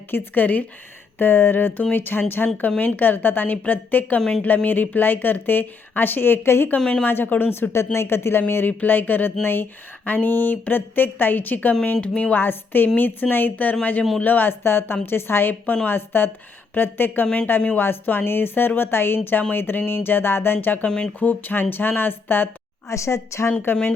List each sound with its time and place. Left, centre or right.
0.1 s a woman's voice: left
4.2 s a woman's voice: centre
4.4 s speech: left
6.7 s a woman's voice: centre
7.0 s a woman's voice: left
12.4 s a woman's voice: left
20.8 s a woman's voice: centre
21.2 s speech: left
22.9 s speech: left
23.7 s speech: left